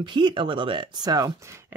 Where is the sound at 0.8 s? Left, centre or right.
Right.